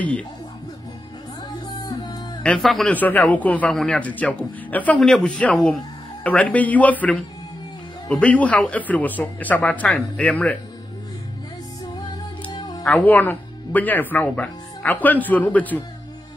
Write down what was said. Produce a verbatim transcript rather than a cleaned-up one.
Yie. Ɛmfa ho ne nsɔhwɛ a wokɔ, mfa ho ne atete a wokɔ mu, ɛmfa ho ne abusua a wowɔ mu, Awurade bɛyi wo afiri mu. Ɔbɛyi wo haw afiri wo so. It's about time. Ɛyɛ mmerɛ. Awoɔ no, wobɛnya efuna wo ba. Akwantuo no, wobɛtu.